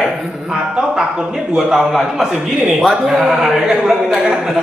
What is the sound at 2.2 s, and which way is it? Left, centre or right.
A man's voice, centre.